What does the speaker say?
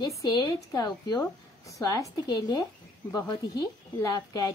ये सेज का उपयोग स्वास्थ्य के लिए बहुत ही लाभकारी।